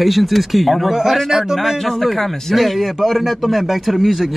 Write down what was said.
Patience is key. Our requests are not just the comment section. Yeah, but other than that, though, man, back to the music.